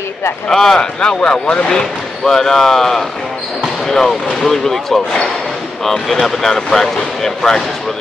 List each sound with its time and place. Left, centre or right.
0.5 s speech: centre